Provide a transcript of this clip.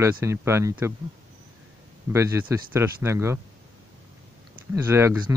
Poleceń pani, to będzie coś strasznego, że jak znów.